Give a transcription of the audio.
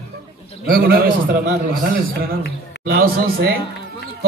Luego, luego. A estrenarlos. A darles a estrenarlos. Aplausos, ¿eh?